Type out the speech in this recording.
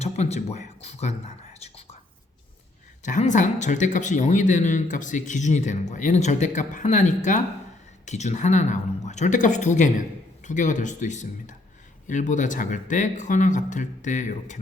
첫 번째 뭐예요? 구간 나눠야지, 구간. 자, 항상 절대값이 0이 되는 값의 기준이 되는 거야. 얘는 절대값 하나니까 기준 하나 나오는 거야. 절대값이 두 개면 두 개가 될 수도 있습니다. 1보다 작을 때, 크거나 같을 때 이렇게.